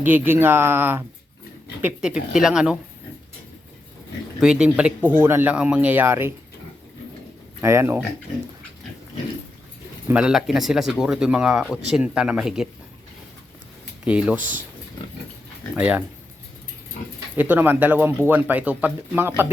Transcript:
Magiging 50-50 lang ano. Pwedeng balik puhunan lang ang mangyayari. Ayan oh. Malalaki na sila siguro, ito yung mga 80 na mahigit kilos. Ayan. Ito naman, 2 buwan pa ito. Mga.